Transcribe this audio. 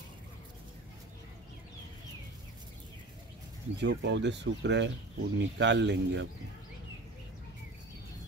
जो पौधे सूख रहे हैं वो निकाल लेंगे अपन।